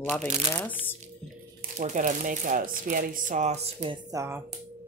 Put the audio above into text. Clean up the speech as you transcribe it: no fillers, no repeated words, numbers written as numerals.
Loving this. We're going to make a spaghetti sauce with